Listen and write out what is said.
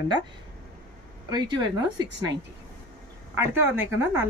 Rate വരുന്നത് 690. അടുത്ത വന്നേക്കുന്നത് നല്ല